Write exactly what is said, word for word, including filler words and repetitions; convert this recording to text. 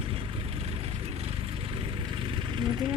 Buti.